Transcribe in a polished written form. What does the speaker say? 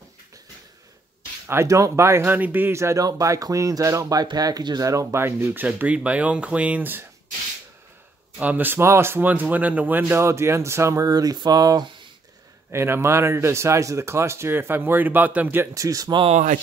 I don't buy honeybees. I don't buy queens. I don't buy packages. I don't buy nukes. I breed my own queens. The smallest ones went in the window at the end of summer, early fall. And I monitor the size of the cluster. If I'm worried about them getting too small, I